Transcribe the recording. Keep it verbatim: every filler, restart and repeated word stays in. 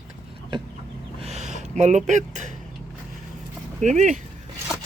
Malupit. Baby.